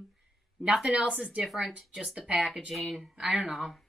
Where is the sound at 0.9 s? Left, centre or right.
Right.